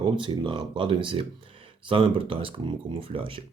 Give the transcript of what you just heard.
Коробці на обкладинці саме британському камуфляжі.